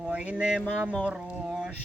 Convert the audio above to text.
Ой, нема.